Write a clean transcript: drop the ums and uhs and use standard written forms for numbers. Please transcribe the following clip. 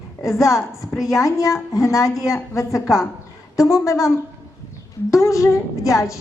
За сприяння Геннадія Вацака. Тому ми вам дуже вдячні.